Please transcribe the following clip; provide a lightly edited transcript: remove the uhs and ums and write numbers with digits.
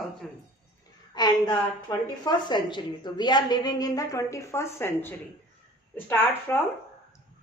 And the 21st century. So we are living in the 21st century. Start from